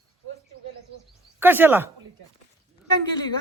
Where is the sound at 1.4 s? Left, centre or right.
Centre.